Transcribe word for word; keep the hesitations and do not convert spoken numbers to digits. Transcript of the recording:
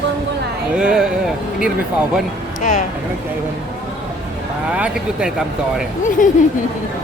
เออเออนี่เราไปเฝ้าเพิ่น ค่ะ ให้กำลังใจเพิ่นป๋าก็จุดใจตามต่อเนี่ย